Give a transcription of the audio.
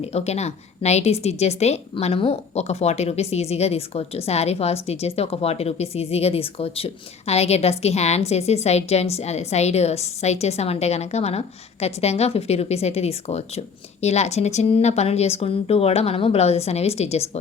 ఓకేనా? Nightie stitch చేస్తే మనము ఒక 40 రూపీస్ ఈజీగా తీసుకోవచ్చు. శారీ ఫాల్ స్టిచ్ చేస్తే ఒక 40 రూపీస్ ఈజీగా తీసుకోవచ్చు. అలాగే డ్రెస్కి హ్యాండ్స్ వేసి సైడ్ జాయింట్స్, అదే సైడ్ సైజ్ చేసామంటే కనుక మనం ఖచ్చితంగా 50 రూపీస్ అయితే తీసుకోవచ్చు. ఇలా చిన్న చిన్న పనులు చేసుకుంటూ కూడా మనము బ్లౌజెస్ అనేవి స్టిచ్ చేసుకోవచ్చు.